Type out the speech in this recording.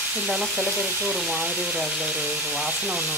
இருந்தாலும் சில பேருக்கு ஒரு மாதிரி ஒரு அதில் ஒரு வாசனை ஒன்று.